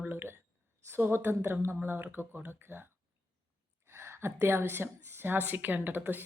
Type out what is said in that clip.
സ്വാതന്ത്ര്യം നമ്മളവർക്ക് കൊടുക്കുക. അത്യാവശ്യം ശാസിക്കേണ്ടിടത്ത്.